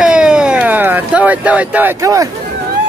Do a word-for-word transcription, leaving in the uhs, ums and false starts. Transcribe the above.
Yeah, throw it, throw it, throw it, come on.